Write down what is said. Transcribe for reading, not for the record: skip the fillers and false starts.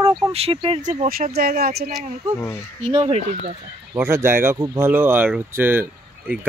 রকম শেপের যে বসার জায়গা আছে না এখানে, খুব ইনোভেটিভ ব্যাপার। বসার জায়গা খুব ভালো। আর হচ্ছে এই।